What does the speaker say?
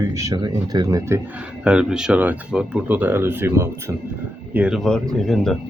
İşığı, interneti, hər bir şəraiti var. Burada da əl üz yumaq üçün yeri var. Evin də.